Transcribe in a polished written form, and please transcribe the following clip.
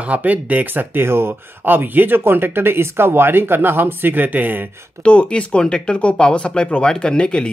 यहाँ पे देख सकते हो। अब ये जो कॉन्टेक्टर है इसका वायरिंग करना हम सीख लेते हैं। तो इस कॉन्टेक्टर को power supply provide करने के लिए।